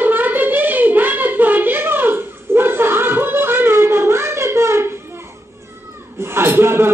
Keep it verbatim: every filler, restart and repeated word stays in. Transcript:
دراجتي إن كانت تعجبك، وسآخذ أنا دراجتك. أجاب.